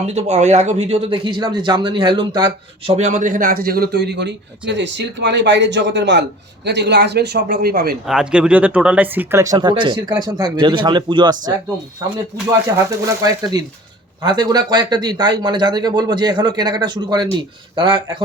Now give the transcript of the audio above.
আমি তো এর আগে ভিডিওতে দেখিয়েছিলাম যে জামদানি, হ্যান্ডলুম, তাঁত সবই আমাদের এখানে আছে, যেগুলো তৈরি করি, ঠিক আছে। সিল্ক মানে বাইরের জগতের মাল, ঠিক আছে। এগুলো আসবেন, সব রকমই পাবেন। আর আজকের ভিডিওতে টোটালটাই সিল্ক কালেকশন থাকছে। সিল্ক কালেকশন থাকবে, ঠিক আছে? যেহেতু সামনে পুজো আসছে। একদম সামনে পুজো আছে, হাতে গোনা কয়েকটা দিন, হাতে গোনা কয়েকটা দিন। তাই মানে যাদেরকে বলবো যে এখনো কেনাকাটা শুরু করেননি, তারা এখন।